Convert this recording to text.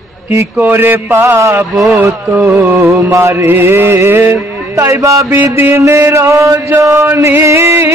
কি করে পাবো তোমারে, তাই ভাবি দিন রজনী।